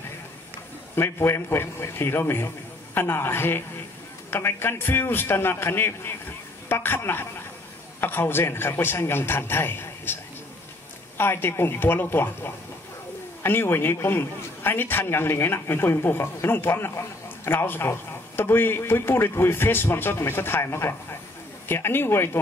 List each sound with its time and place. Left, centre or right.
0.9 s a man's voice: left
11.1 s a man's voice: left